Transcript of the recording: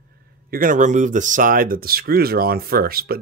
You're going to remove the side that the screws are on first, but